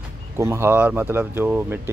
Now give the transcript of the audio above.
कुम्हार मतलब जो मिट्टी।